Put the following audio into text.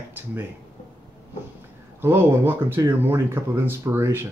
To me. Hello and welcome to your morning cup of inspiration.